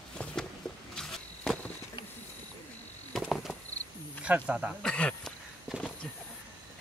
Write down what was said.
看咋打？